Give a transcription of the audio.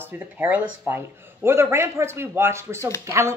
Through the perilous fight, o'er the ramparts we watched were so gallantly.